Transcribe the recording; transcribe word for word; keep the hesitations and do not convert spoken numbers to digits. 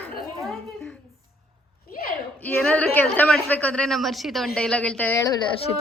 ಏನಾದ್ರು ಕೆಲಸ ಮಾಡಿಸ್ಬೇಕು ಅಂದ್ರೆ ನಮ್ಮ ಹರ್ಷಿತ ಒಂದು ಡೈಲಾಗ್ ಹೇಳ್ತಾಳೆ, ಹೇಳು ಹರ್ಷಿತ.